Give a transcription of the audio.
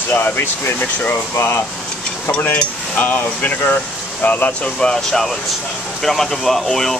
Basically a mixture of Cabernet, vinegar, lots of shallots, good amount of oil.